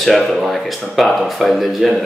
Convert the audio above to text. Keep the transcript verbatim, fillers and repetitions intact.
Certo, va anche stampato un file del genere.